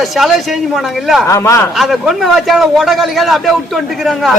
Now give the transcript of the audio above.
சிலை செஞ்சு போனாங்க இல்ல? ஆமா. அதை கொண்டு வச்சாங்க உடகாலிக்காத அப்படியே விட்டு வந்துட்டுக்கிறாங்க.